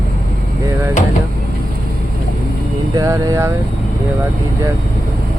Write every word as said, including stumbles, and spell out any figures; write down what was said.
બે વાગ્યાનો નીંદર આવે, બે વાગી જાય.